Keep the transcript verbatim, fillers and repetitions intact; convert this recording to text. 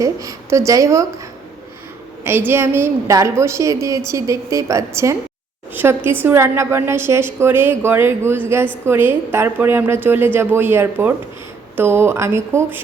তো যাই হোক, এই যে আমি ডাল বসিয়ে দিয়েছি, দেখতেই পাচ্ছেন। সব কিছু রান্নাবান্না শেষ করে ঘরের গুছ গাছ করে তারপরে আমরা চলে যাব এয়ারপোর্ট। তো আমি খুব।